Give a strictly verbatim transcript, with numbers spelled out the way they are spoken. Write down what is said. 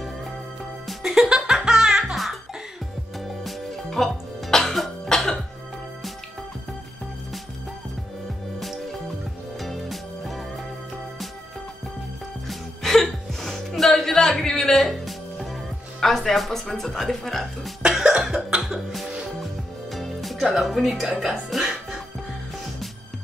Oh. Dau și lacrimile. Asta e apă sfânțătă, adevăratul. Ca la bunica acasă.